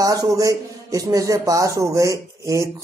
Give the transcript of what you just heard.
पास हो गए, इसमें से पास हो गए एक।